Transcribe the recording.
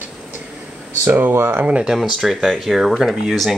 So I'm going to demonstrate that here. We're going to be using